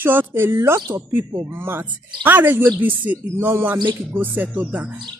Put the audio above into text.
Shut a lot of people mouth. Marriage wey be say e no wan make e go settle down.